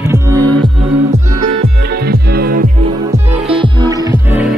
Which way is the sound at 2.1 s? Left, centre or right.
Right.